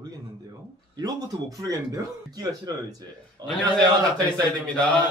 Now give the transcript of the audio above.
모르겠는데요? 1번부터 못 풀겠는데요? 듣기가 싫어요 이제. 안녕하세요, 닥터인사이드입니다.